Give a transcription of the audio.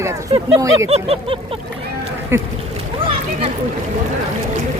গেছে, শুকনো হয়ে গেছিল।